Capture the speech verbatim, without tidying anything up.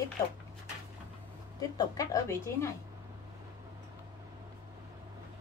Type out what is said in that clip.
Tiếp tục tiếp tục cắt ở vị trí này.